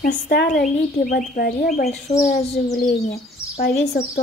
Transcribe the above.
На старой липе во дворе большое оживление. Повесил кто.